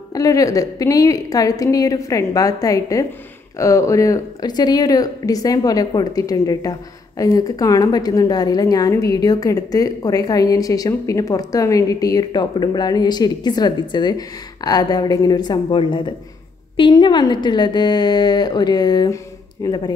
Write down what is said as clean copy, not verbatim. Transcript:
നല്ലൊരു ഇത്. പിന്നെ ഈ കഴുത്തിന്റെ ഈ ഒരു ഫ്രണ്ട് ഭാഗത്തായിട്ട് ഒരു ചെറിയൊരു ഡിസൈൻ പോലെ കൊടുത്തിട്ടുണ്ട് കേട്ടോ. അത് നിങ്ങൾക്ക് കാണാൻ പറ്റുന്നുണ്ടോ അറിയില്ല. ഞാനും വീഡിയോ ഒക്കെ എടുത്ത് കുറേ കഴിഞ്ഞതിന് ശേഷം പിന്നെ പുറത്ത് പോകാൻ വേണ്ടിയിട്ട് ഈ ഒരു ടോപ്പ് ഇടുമ്പോഴാണ് ഞാൻ ശരിക്കും ശ്രദ്ധിച്ചത് അതവിടെ ഇങ്ങനെ ഒരു സംഭവം ഉള്ളത്. പിന്നെ വന്നിട്ടുള്ളത് ഒരു എന്താ പറയുക.